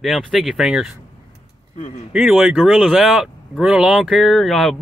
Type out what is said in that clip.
Damn sticky fingers. Anyway, Gorilla's out. Gorilla Lawncare. Y'all have a